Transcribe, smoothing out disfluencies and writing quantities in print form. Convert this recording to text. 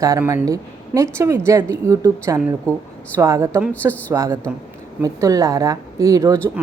నమస్కారం అండి. నిత్య విద్యార్థి యూట్యూబ్ ఛానల్కు స్వాగతం, సుస్వాగతం. మిత్రులారా, ఈరోజు.